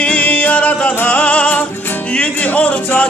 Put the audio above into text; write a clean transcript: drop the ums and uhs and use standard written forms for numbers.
Yaradana, yedi ortak.